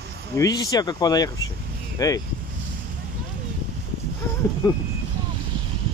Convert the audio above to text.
Не видите себя, как понаехавший? Эй!